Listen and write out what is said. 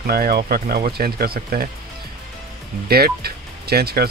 रखना है या ऑफ रखना है वो चेंज कर सकते हैं। डेट चेंज कर।